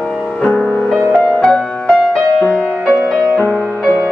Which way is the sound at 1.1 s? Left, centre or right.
Centre.